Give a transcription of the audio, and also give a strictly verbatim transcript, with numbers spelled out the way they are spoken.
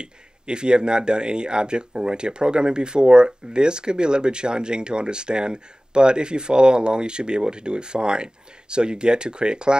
If you have not done any object-oriented programming before, this could be a little bit challenging to understand, but if you follow along, you should be able to do it fine. So you get to create a class.